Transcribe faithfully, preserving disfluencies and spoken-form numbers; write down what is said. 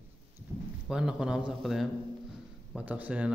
Vanna xonamiz haqida ham batafsil yana.